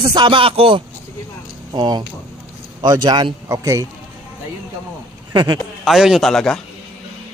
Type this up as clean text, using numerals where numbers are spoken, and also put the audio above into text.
Sasama ako. Sige, ma'am. Oh. Oh, dyan. Okay. Dayon ka mo. Ayaw nyo talaga?